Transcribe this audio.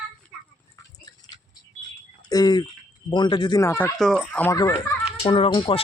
এই বোনটা যদি না থাকতো আমাকে কোনো রকম কষ্ট।